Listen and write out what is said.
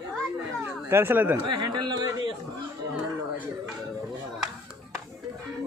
গাড়ি চালাইদों? हेन्देल लगाई।